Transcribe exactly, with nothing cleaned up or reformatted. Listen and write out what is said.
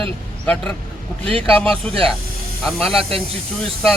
Gutter कुठलीही काम असू द्या, आम्हाला त्यांची चोवीस तास.